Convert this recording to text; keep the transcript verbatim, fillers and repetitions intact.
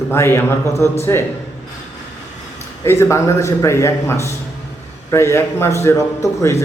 ভাই, আমার কথা হচ্ছে, এই যে বাংলাদেশে প্রায় এক মাস প্রায় এক মাস যে রক্তক্ষয়ী যে।